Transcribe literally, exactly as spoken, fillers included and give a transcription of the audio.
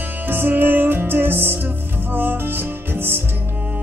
There's a little taste of frost, it stings.